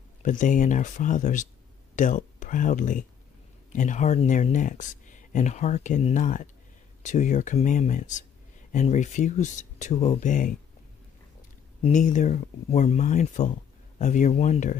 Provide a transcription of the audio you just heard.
But they and our fathers dealt proudly, and hardened their necks, and hearkened not to your commandments, and refused to obey, neither were mindful of your wonders.